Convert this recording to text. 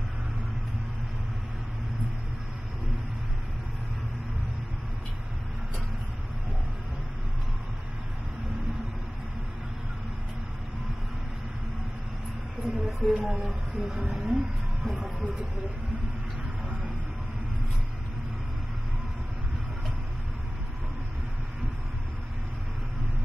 これから車の車のね、なんか増えてくる。